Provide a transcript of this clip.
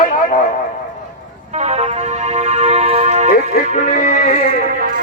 হ্যাঁ। এই টিকলি।